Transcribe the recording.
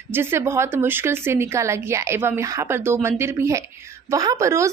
जिसे बहुत मुश्किल से निकाला गया। एवं यहाँ पर दो मंदिर भी है, वहाँ पर रोज।